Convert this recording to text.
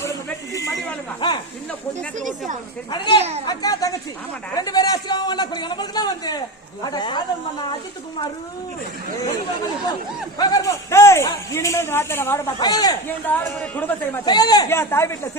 வெட்டி மடி வாழுங்க. இன்னும் கொஞ்ச நேரத்துல ஓட்டியா போடுங்க, தெரியுமா? அடடே, அக்கா தங்கச்சி ரெண்டு பேரும் அச்சுக்காம ஒண்ணா குடிங்க. நம்மளுக்கு தான் வந்து. அட காதல் மன்னா அஜித் குமார். டேய், இனிமேல் இந்த நாட்டுல நான் வாழ மாட்டேன். என் ஆளு கூட குடும்பம் செய்ய மாட்டேன். என் தாய் வீட்டுல.